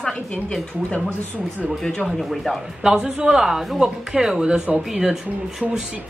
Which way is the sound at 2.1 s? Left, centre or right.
Centre.